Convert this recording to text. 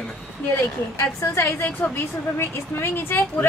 ये देखिए XL size है 120 रुपए में। इसमें भी नीचे पूरा।